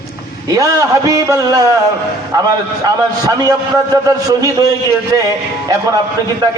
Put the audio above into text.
ইয়া হাবিবাল্লাহ, আমার স্বামী আপনার চাচা শহীদ হয়ে গিয়েছে, এখন আপনি কি তাকে